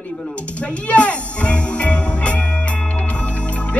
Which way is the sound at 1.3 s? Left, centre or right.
Left.